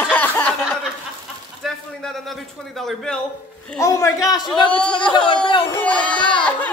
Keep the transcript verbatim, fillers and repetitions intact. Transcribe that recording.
Not another, definitely not another twenty dollar bill. Oh my gosh, another twenty dollar bill! Who would have known?